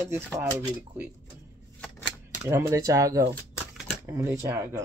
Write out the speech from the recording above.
This follow really quick. And I'm gonna let y'all go. I'm gonna let y'all go.